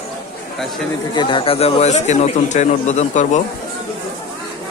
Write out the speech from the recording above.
কাশিয়ানী থেকে ঢাকা যাব আজকে, নতুন ট্রেন উদ্বোধন করব।